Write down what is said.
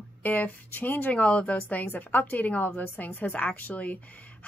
If changing all of those things, if updating all of those things has actually